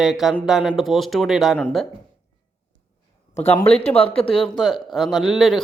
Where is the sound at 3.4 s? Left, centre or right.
Left.